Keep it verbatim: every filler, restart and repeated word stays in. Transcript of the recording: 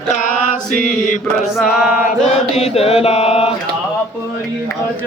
तासी प्रसाद दिदला. या परी.